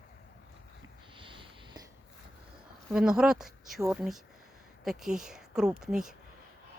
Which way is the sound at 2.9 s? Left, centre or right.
Centre.